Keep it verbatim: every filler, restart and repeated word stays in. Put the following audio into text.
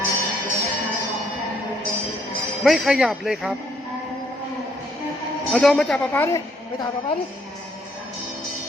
ไม่ขยับเลยครับ เอาโดมมาจับป๊าป๊าดิไปถ่ายป๊าป๊าดิ